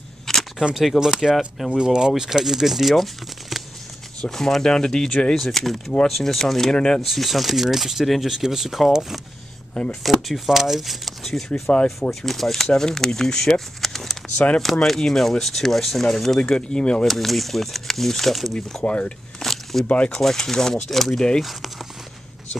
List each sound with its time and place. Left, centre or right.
0.3 s camera: centre
0.9 s speech: centre
5.3 s speech: centre
11.7 s speech: left
12.1 s speech: centre
16.4 s speech: centre
17.1 s speech: centre
18.9 s speech: left
19.4 s a sound: centre
20.1 s speech: centre
21.4 s speech: centre